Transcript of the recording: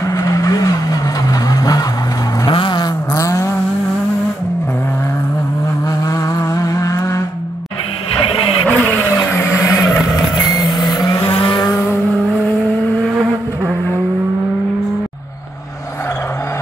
(no speech)